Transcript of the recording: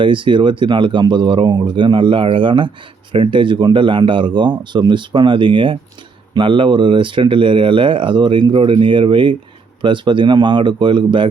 Size 24க்கு 50 வரும் உங்களுக்கு. நல்ல அழகான ஃப்ரண்டேஜ் கொண்ட லேண்டாக இருக்கும். ஸோ மிஸ் பண்ணாதீங்க. நல்ல ஒரு ரெசிடென்டல் ஏரியாவில், அதுவும் ring road nearby, plus பார்த்திங்கன்னா மாங்காடு கோயிலுக்கு பேக்.